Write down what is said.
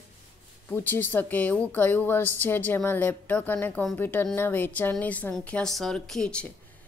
પૂછી શકે, એવું કયું વર્ષ છે જેમાં લેપટોપ અને કોમ્પ્યુટરના વેચાણની સંખ્યા સરખી છે?